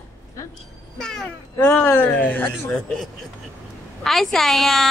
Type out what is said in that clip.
Hai sayang.